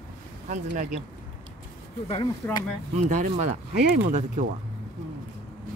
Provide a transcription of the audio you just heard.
缶詰あげよう。今日誰も来とらんね。うん、誰もまだ。早いもんだって今日は。うん。